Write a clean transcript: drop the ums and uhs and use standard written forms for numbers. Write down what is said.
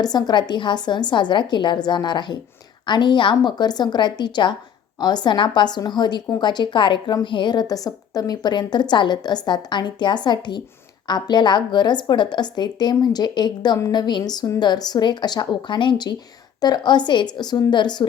संक्रांती हा सण साजरा केला जाणार आहे. आणि या मकर संक्रांतीच्या सणापासून हळदी कुंकाचे कार्यक्रम हे रथसप्तमीपर्यंत चालत असतात आणि त्यासाठी आपल्याला गरज पडत असते ते म्हणजे एकदम नवीन सुंदर सुरेख अशा उखाण्यांची. तर असेच सुंदर.